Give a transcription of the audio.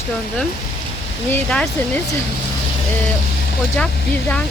Döndüm. Niye derseniz ocak birden.